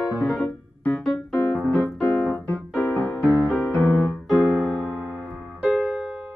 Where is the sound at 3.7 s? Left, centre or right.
Left.